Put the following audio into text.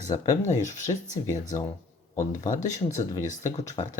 Zapewne już wszyscy wiedzą, od 2024.